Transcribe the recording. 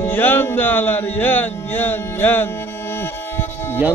Yan dağlar yan yan yan. Yan.